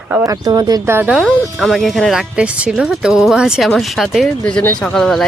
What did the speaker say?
আর তোমাদের দাদা আমাকে এখানে রাখতে এসেছিল, তো ও আছে আমার সাথে, দুজনে সকালবেলা।